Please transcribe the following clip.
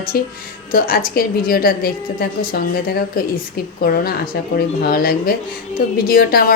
আছি। তো আজকের ভিডিওটা দেখতে থাকো, সঙ্গে থাকো, কেউ স্কিপ করো না, আশা করি ভালো লাগবে। তো ভিডিওটা আমার।